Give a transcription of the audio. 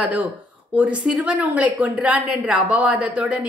ஒரு சிறுவன் உங்களை கொன்றான் என்ற அபவாதத்தோட.